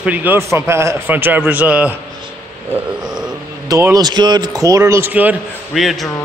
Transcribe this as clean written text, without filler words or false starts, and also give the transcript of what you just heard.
Pretty good. Front driver's door looks good. Quarter looks good. Rear.